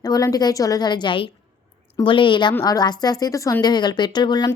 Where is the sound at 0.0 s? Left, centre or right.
Centre.